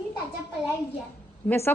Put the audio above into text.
ચપ્પલ આવી ગયા. મેં.